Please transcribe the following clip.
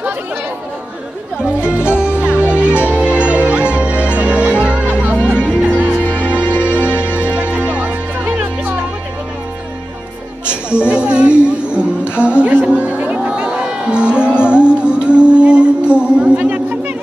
추억이 온다. 나를 묻어두었던.